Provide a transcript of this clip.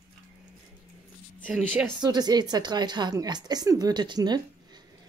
Ist ja nicht erst so, dass ihr jetzt seit 3 Tagen erst essen würdet, ne?